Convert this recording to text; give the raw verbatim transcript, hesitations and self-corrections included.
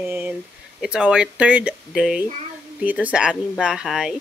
And it's our third day dito sa aming bahay.